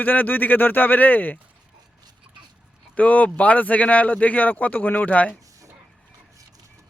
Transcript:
দুজনে দুই দিকে ধরতে হবে রে। তো 12 সেকেন্ড হলো, দেখি ওরা কতক্ষণে উঠায়।